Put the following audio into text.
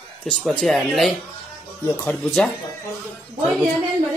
त्यसपछि हामीलाई यो खरबुजा।